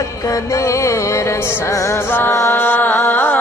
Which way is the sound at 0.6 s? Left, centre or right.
Left.